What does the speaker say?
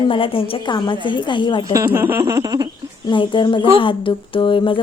मला त्यांच्या कामाचंही काही वाटत नाही. नाहीतर माझा हात दुखतोय, माझा.